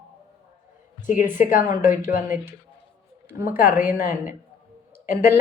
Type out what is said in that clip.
ചികിത്സിക്കാൻ കൊണ്ടുപോയിട്ട് വന്നിട്ട് നമുക്കറിയുന്നത് തന്നെ. എന്തെല്ലാം.